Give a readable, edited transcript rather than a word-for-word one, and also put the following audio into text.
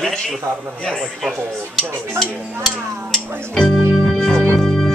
The top of them and put like purple. You can't really see it.